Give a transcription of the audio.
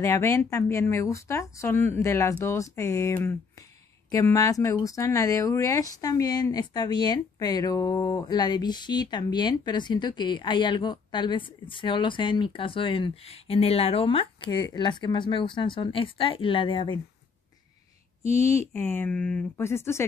De Avène también me gusta, son de las dos que más me gustan. La de Uriage también está bien, pero la de Vichy también, pero siento que hay algo, tal vez solo sea en mi caso en el aroma, que las que más me gustan son esta y la de Avène. Y pues esto sería.